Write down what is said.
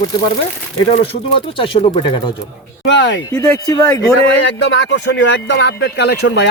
করতে পারবে। এটা হলো শুধুমাত্র 490 টাকা ডজন। ভাই কি দেখছি ভাই ঘুরে? একদম আকর্ষণীয়, একদম আপডেট কালেকশন ভাই।